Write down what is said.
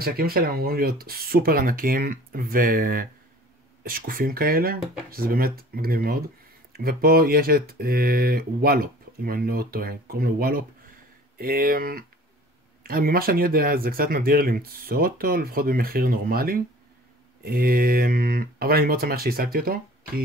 הנשקים שלהם אמורים להיות סופר ענקים ושקופים כאלה, שזה באמת מגניב מאוד. ופה יש את וואלופ, אם אני לא טועה, קוראים לו וואלופ. ממה שאני יודע זה קצת נדיר למצוא אותו, לפחות במחיר נורמלי. אבל אני מאוד שמח שהשגתי אותו, כי